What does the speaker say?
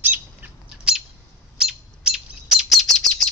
(no speech)